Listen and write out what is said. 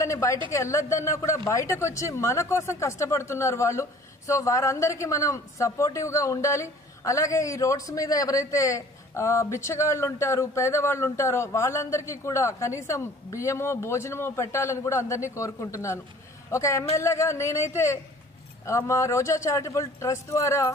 బయటకు వెళ్ళొద్దన్నా కూడా బయటకు వచ్చి మన కోసం కష్టపడుతున్నారు వాళ్ళు. సో వారందరికీ మనం సపోర్టివ్ గా ఉండాలి. అలాగే ఈ రోడ్స్ మీద ఎవరైతే బిచ్చగాళ్ళు ఉంటారు, పేదవాళ్ళు ఉంటారో వాళ్ళందరికీ కూడా కనీసం బియ్యమో భోజనమో పెట్టాలని కూడా అందరినీ కోరుకుంటున్నాను. ఒక ఎమ్మెల్యేగా నేనైతే మా రోజా చారిటబుల్ ట్రస్ట్ ద్వారా.